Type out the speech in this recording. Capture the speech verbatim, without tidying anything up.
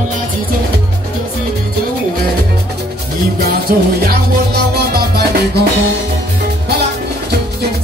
Láti tó tó síbi tó wù ẹ́. Ìgbà tó yáwó lọ́wọ́ bàbá mi kankan. Bọ́lá tó tó.